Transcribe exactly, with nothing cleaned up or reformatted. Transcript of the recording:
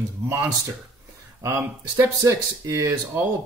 Monster. Um, step six is all